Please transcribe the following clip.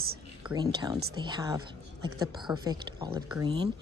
Green tones. They have like the perfect olive green.